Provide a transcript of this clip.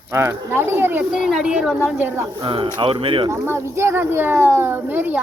நடிகர் எத்தனை நடிகர் வந்தாலும் சரிதான், அவர் மாரி நம்ம விஜயகாந்த் மாரி.